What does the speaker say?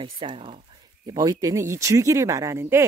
있어요. 머위대는 이 줄기를 말하는데.